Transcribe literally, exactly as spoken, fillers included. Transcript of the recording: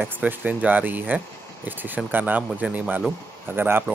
Express train जा रही है। स्टेशन का नाम मुझे नहीं मालूम, अगर आप लोग।